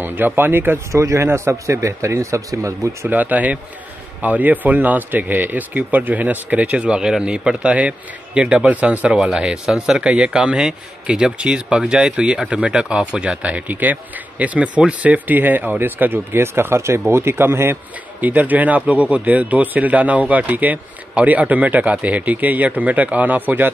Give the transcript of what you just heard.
जापानी का स्टोव जो है ना सबसे बेहतरीन, सबसे मजबूत चूल्हा आता है और ये full non stick है। इसके ऊपर जो है ना स्क्रैचेस वगैरह नहीं पड़ता है। ये डबल सेंसर वाला है। सेंसर का ये काम है कि जब चीज़ पक जाए तो ये ऑटोमेटिक ऑफ हो जाता है, ठीक है। इसमें फुल सेफ्टी है और इसका जो गैस का खर्च है बहुत ही कम है। इधर जो है ना आप लोगों को दो सेल डालना होगा, ठीक है। और ये ऑटोमेटिक आते हैं, ठीक है। ये automatic on off हो जाता।